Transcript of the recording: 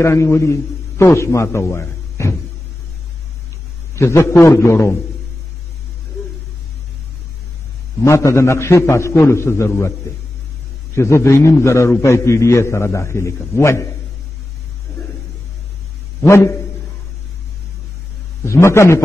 رانیولي. ته اوس ما ته ووایه چې زه کور جوړوم، ما ته د نقشې پاس کولو څه ضرورت دی چې زه 3,500 روپۍ PDA سره داخلې کړم؟ ولې؟ ولې ځمکه مې؟